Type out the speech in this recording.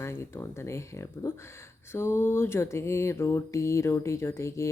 ಚೆನ್ನಾಗಿತ್ತು ಅಂತಲೇ ಹೇಳ್ಬೋದು. ಸೊ ಜೊತೆಗೆ ರೋಟಿ, ರೋಟಿ ಜೊತೆಗೆ.